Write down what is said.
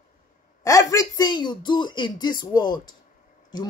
Everything you do in this world, you